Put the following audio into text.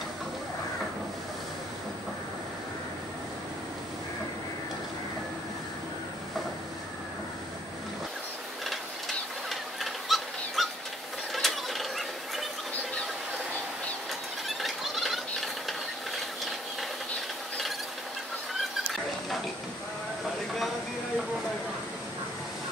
(no speech)